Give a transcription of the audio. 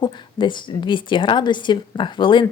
Десь 200 градусів на хвилин.